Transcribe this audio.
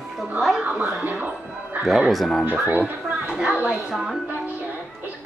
The light is on. That wasn't on before. That light's on.